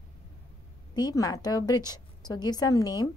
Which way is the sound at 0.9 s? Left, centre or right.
Centre.